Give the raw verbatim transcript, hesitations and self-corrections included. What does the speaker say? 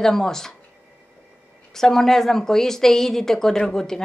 Osam. Samo ne znam koji ste, idite kod Dragutina.